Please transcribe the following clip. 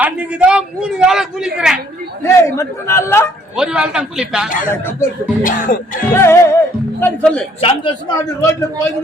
அன்னைக்குதான் 3 வேளை குளிக்கிறேன். ஏய், மற்ற நாள்ல ஒரு வேளை தான் குளிப்பேன். அட கப்பல். ஏய், ஏய், ஏய், சரி சொல்லு. சந்தோஷமா அப்படி ரோட்ல போய்.